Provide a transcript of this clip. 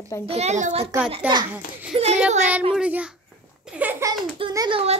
Pant की तरफ तक आता है। मेरा पैर मुड़ गया। तूने लोअर।